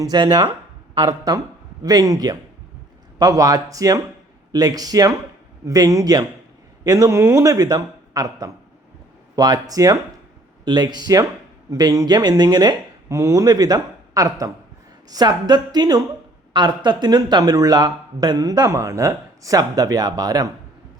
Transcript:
വ്യഞ്ജന, അർത്ഥം, വ്യംഗ്യം. അപ്പം വാച്യം, ലക്ഷ്യം, വ്യംഗ്യം എന്ന് മൂന്ന് വിധം അർത്ഥം. വാച്യം, ലക്ഷ്യം, വ്യംഗ്യം എന്നിങ്ങനെ മൂന്ന് വിധം അർത്ഥം. ശബ്ദത്തിനും അർത്ഥത്തിനും തമ്മിലുള്ള ബന്ധമാണ് ശബ്ദവ്യാപാരം.